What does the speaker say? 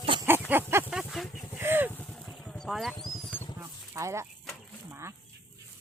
พอแล้ว เอาไปละ หมา